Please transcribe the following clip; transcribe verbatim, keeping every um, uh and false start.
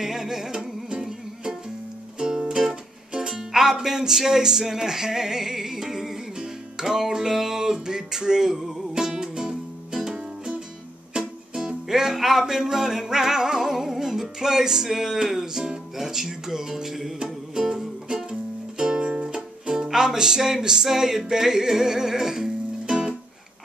I've been chasing a hang called love be true. Yeah, I've been running round the places that you go to. I'm ashamed to say it, baby.